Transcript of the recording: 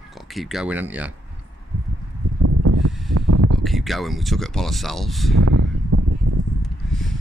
Got to keep going, haven't you? Got to keep going. We took it upon ourselves.